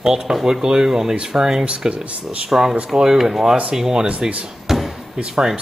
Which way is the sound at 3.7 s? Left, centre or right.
Right.